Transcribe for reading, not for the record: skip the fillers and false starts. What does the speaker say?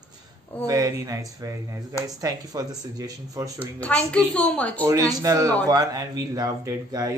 Oh. Very nice, very nice, guys. Thank you for the suggestion, for showing us. Thank you so much. Original one, and we loved it, guys.